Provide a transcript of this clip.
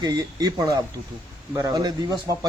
એ પણ આવતું હતું. અને દિવસમાં.